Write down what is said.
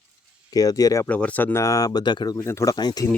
કે અત્યારે આપણે વરસાદના બધા ખેડૂત મિત્રોને થોડાક અહીંથી.